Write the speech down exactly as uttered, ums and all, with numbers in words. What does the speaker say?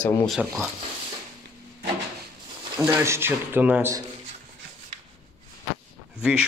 В мусорку. Дальше что тут у нас? Вещь.